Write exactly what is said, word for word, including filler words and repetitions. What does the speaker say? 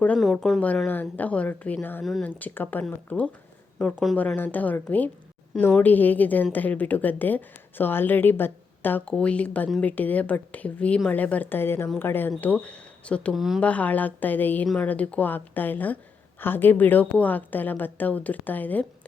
ಕೂಡ ನೋಡ್ಕೊಂಡು ಬರೋಣ ಅಂತ ಹೊರಟ್ವಿ. ನಾನು, ನನ್ನ ಚಿಕ್ಕಪ್ಪನ ಮಕ್ಕಳು ನೋಡ್ಕೊಂಡು ಬರೋಣ ಅಂತ ಹೊರಟ್ವಿ. ನೋಡಿ ಹೇಗಿದೆ ಅಂತ ಹೇಳಿಬಿಟ್ಟು ಗದ್ದೆ. ಸೊ ಆಲ್ರೆಡಿ ಭತ್ತ ಕೊಯ್ಲಿಗೆ ಬಂದುಬಿಟ್ಟಿದೆ, ಬಟ್ ಹೆವಿ ಮಳೆ ಬರ್ತಾ ಇದೆ ನಮ್ಮ ಕಡೆ ಅಂತೂ. ಸೊ ತುಂಬ ಹಾಳಾಗ್ತಾ ಇದೆ, ಏನು ಮಾಡೋದಕ್ಕೂ ಆಗ್ತಾಯಿಲ್ಲ, ಹಾಗೆ ಬಿಡೋಕ್ಕೂ ಆಗ್ತಾಯಿಲ್ಲ, ಭತ್ತ ಉದುರ್ತಾ ಇದೆ.